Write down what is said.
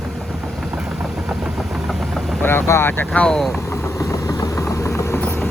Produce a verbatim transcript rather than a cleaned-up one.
เราก็จะเข้า